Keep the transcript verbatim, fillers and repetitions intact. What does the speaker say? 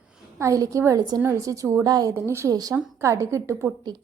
അതിലേക്ക് വെളിച്ചെണ്ണ ഒഴിച്ച് ചൂടായതിന് ശേഷം കടുകിട്ട് പൊട്ടി.